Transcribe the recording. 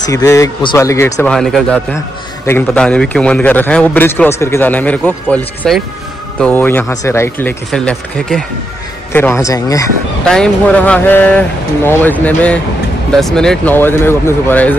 सीधे उस वाले गेट से बाहर निकल जाते हैं, लेकिन पता नहीं अभी क्यों बंद कर रखा है। वो ब्रिज क्रॉस करके जाना है मेरे को कॉलेज की साइड, तो यहाँ से राइट लेके फिर लेफ्ट लेके फिर वहाँ जाएंगे। टाइम हो रहा है 9 बजने में 10 मिनट। 9 बजे मेरे को अपने सुपरवाइजर।